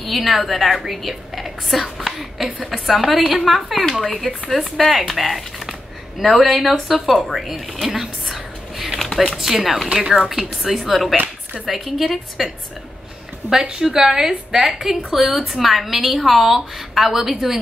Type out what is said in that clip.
You know that I re-gift bags. So if somebody in my family gets this bag back, no, it ain't no Sephora in it, and I'm sorry. But you know, your girl keeps these little bags because they can get expensive. But you guys, that concludes my mini haul. I will be doing